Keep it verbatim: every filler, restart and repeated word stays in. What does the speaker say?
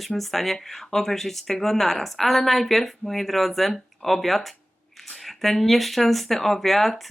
W stanie obejrzeć tego naraz. Ale najpierw, moi drodzy, obiad. Ten nieszczęsny obiad.